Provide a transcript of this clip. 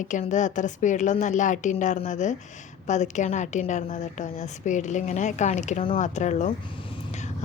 കാണിക്കണത്. അത്ര സ്പീഡിലൊന്നല്ല ആട്ടിയിട്ടുണ്ടായിരുന്നത്, പതുക്കെയാണ് ആട്ടിയിട്ടുണ്ടായിരുന്നത് കേട്ടോ. ഞാൻ സ്പീഡിലിങ്ങനെ കാണിക്കണമെന്ന് മാത്രമേ ഉള്ളൂ.